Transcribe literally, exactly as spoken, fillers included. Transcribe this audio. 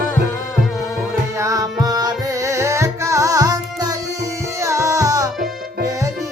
ওরে আমারে কান্দাইয়া গেলি।